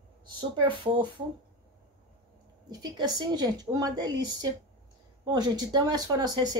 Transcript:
Super fofo. E fica assim, gente, uma delícia. Bom, gente, então essas foram as receitas.